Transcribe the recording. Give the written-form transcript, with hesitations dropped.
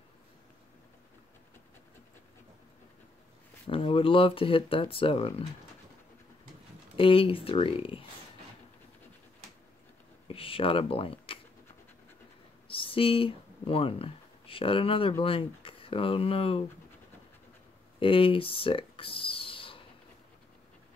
And I would love to hit that 7. A3. Shot a blank. C1. Shot another blank. Oh no. A6.